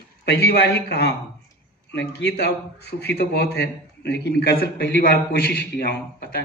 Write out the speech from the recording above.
पहली बार ही कहा हूँ मैं गीत। अब सूफी तो बहुत है, लेकिन गज़ल पहली बार कोशिश किया हूँ, पता।